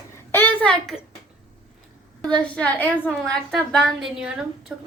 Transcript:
Evet arkadaşlar, en son olarak da ben deniyorum. Çok